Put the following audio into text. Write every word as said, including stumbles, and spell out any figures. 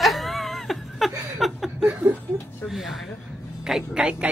Dat is ook niet aardig. Kijk, kijk, kijk.